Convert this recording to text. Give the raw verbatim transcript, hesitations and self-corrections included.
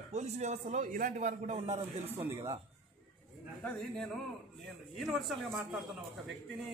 Police వ్యవస్థలో ఇలాంటి వారు కూడా ఉన్నారని తెలుస్తుంది కదా. అది నేను నేను యూనివర్సల్గా మాట్లాడుతున్న ఒక వ్యక్తిని.